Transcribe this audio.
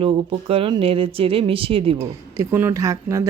উপকরণ নেড়ে চেড়ে মিশিয়ে দিব। তো কোনো ঢাকনা।